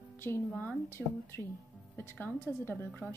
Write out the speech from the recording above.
Chain 1, 2, 3, which counts as a double crochet.